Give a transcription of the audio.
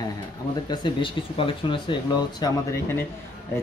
হ্যাঁ, আমাদের কাছে বেশ কিছু কালেকশন আছে। এগুলো হচ্ছে আমাদের এখানে।